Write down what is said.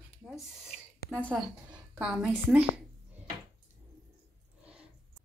बस इतना सा काम है इसमें।